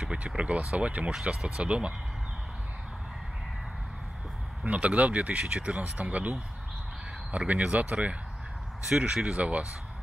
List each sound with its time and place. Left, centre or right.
0.3 s speech: right
4.6 s speech: right
8.8 s speech: centre